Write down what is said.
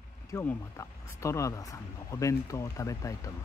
今日もまたストラーダさんのお弁当を食べたいと思います。